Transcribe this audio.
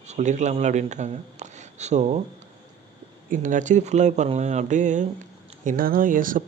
சொல்லியிருக்கலாம்ல அப்படின்றாங்க. ஸோ இந்த நற்செய்தி ஃபுல்லாகவே பாருங்களேன், அப்படியே என்னதான்.